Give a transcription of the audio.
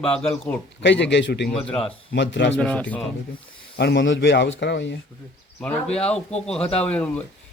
બાગલકોટ. કઈ જગ્યાએ shooting? Madras. મદ્રાસમાં shooting ચાલુ હતું. અને મનોજભાઈ આવું જ કરાવો અહીંયા? મનોજભાઈ આવું કોક વખત આવે.